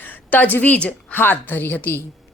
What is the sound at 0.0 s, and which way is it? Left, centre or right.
A woman's voice, left.